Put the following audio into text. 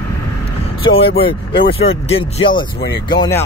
So it would start getting jealous when you're going out.